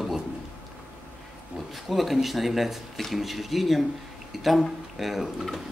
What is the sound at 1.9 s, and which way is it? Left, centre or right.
Speech, centre.